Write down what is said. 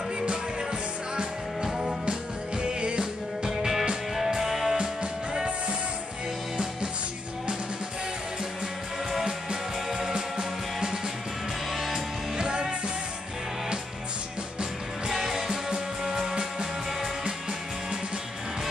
Be by your side on the edge. Let's stick together. Let's stick together.